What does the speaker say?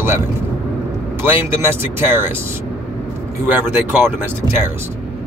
11. Blame domestic terrorists, whoever they call domestic terrorists.